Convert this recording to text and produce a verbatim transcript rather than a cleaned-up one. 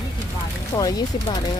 ห่อละยี่สิบบาทเอง